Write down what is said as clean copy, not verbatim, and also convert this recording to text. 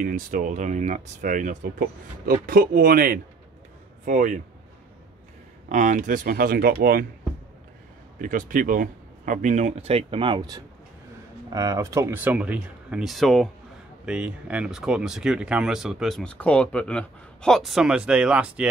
Installed. I mean, that's fair enough. They'll put one in for you. And this one hasn't got one because people have been known to take them out. I was talking to somebody and he saw and it was caught in the security camera, so the person was caught. But on a hot summer's day last year,